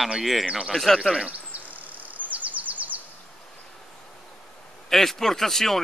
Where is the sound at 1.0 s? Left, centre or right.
Centre.